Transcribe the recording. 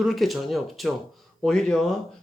그럴 게 전혀 없죠. 오히려.